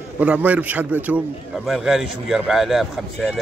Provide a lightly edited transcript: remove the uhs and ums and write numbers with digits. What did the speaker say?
والعماير بشحال بعتهم؟ العماير غالي شوية، 4000 5000.